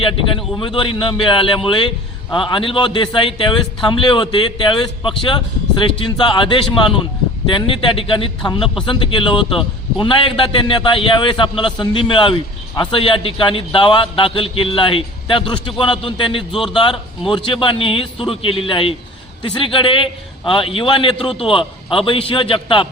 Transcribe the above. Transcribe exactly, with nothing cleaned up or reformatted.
या ठिकाणी उमेदवारी न मिळाल्यामुळे अ, अनिलभाऊ देसाई त्यावेळेस थांबले होते. त्यावेळेस पक्ष श्रेष्ठींचा आदेश मानून त्यांनी त्या ठिकाणी थांबणं पसंत केलं होतं. पुन्हा एकदा त्यांनी आता यावेळेस आपल्याला संधी मिळावी असं या ठिकाणी दावा दाखल केलेला आहे. त्या दृष्टिकोनातून त्यांनी जोरदार मोर्चेबांधणीही सुरू केलेली आहे. तिसरीकडे अ, युवा नेतृत्व अभयसिंह जगताप.